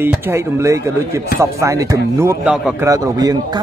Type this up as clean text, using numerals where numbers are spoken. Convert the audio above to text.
ចែករំលែកក៏ដូចជាផ្សព្វផ្សាយនៃជំនួបដ៏កក្រើករវាង